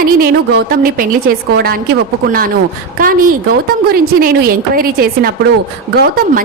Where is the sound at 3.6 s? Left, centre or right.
Right.